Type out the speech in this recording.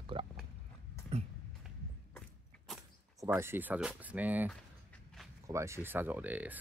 桜。小林久城ですね。小林久城です。